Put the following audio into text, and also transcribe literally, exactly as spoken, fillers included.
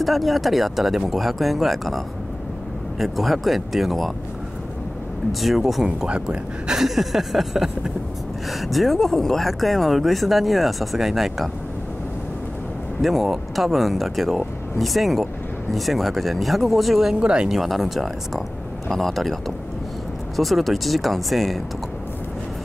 谷あたりだったらでもごひゃくえんぐらいかな。え、ごひゃくえんっていうのはじゅうごふんごひゃくえん。じゅうごふんごひゃくえんはウグイス谷ではさすがにないか。でも多分だけどにせんごひゃくじゃない、にひゃくごじゅうえんぐらいにはなるんじゃないですか、あの辺りだと。そうするといちじかんせんえんとか。